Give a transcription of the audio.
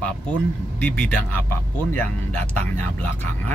Apapun, di bidang apapun yang datangnya belakangan.